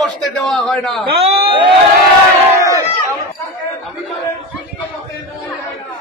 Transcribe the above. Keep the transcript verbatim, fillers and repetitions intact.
বসতে দেওয়া হয় না।